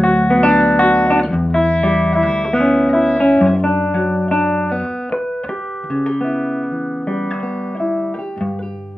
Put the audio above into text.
(no speech)